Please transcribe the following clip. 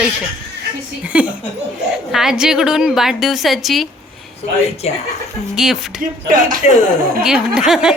पैसे. आजीकडून वाढदिवसाची गिफ्ट. गिफ्ट.